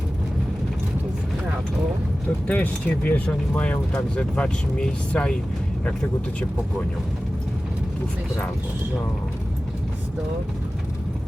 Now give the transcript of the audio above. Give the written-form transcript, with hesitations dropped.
Tu w prawo. To też cię wiesz, oni mają tam ze dwa, trzy miejsca i jak tego, to cię pogonią. Tu w prawo. No. Stop.